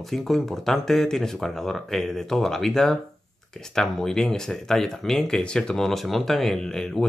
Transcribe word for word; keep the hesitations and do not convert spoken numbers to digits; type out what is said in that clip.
cinco, importante, tiene su cargador eh, de toda la vida, que está muy bien ese detalle también, que en cierto modo no se montan, el, el U